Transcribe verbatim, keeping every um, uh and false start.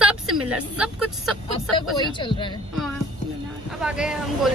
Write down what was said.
सब सिमिलर, सब कुछ सब कुछ सब कुछ वही चल रहा है। हाँ, अब आ गए हम गोल।